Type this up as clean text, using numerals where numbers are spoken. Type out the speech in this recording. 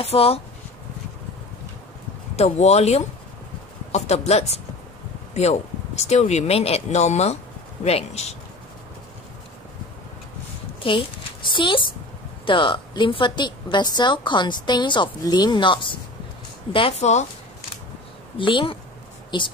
Therefore, the volume of the blood will still remain at normal range. Okay, since the lymphatic vessel contains of lymph nodes, therefore lymph is